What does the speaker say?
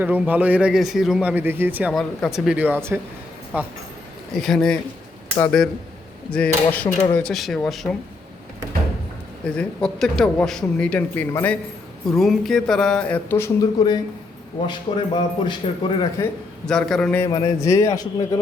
Room ভালো। এর আগে এসি রুম আমি দেখিয়েছি, আমার কাছে ভিডিও আছে। এখানে তাদের যে ওয়াশরুমটা রয়েছে সে ওয়াশরুম, এই যে প্রত্যেকটা washroom neat and clean, মানে রুমকে তারা এত সুন্দর করে ওয়াশ করে বা পরিষ্কার করে রাখে, যার কারণে মানে যে আসুক না কেন।